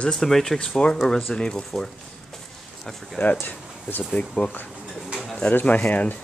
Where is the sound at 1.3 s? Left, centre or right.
Centre.